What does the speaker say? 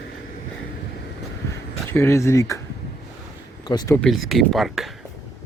Через рік. Костопільський парк.